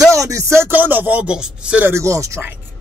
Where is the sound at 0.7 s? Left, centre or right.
Right.